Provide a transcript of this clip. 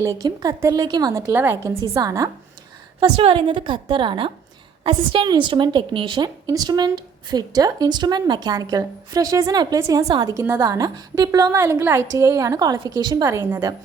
ലേക്കും ഖത്തറിലേക്കും വന്നിട്ടുള്ള വേക്കൻസീസ് ആണ്. ഫസ്റ്റ് പറയുന്നത് ഖത്തറാണ്. Assistant instrument technician, instrument fitter, instrument mechanical. ഫ്രഷേഴ്സിന് apply ചെയ്യാൻ സാധിക്കുന്നതാണ്. ഡിപ്ലോമ അല്ലെങ്കിൽ ITI ആണ് ക്വാളിഫിക്കേഷൻ പറയുന്നത്.